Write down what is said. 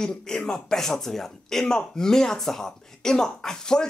Immer besser zu werden, immer mehr zu haben, immer erfolgreicher.